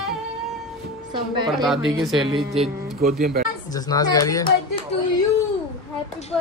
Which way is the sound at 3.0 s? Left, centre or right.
Right.